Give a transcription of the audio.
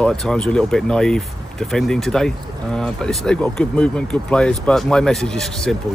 At times we're a little bit naive defending today, but they've got good movement, good players. But my message is simple.